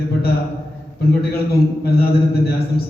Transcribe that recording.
പ്രിയപ്പെട്ട പെൺകുട്ടികൾക്കും വനിതാ ദിനത്തിന്റെ ആശംസ.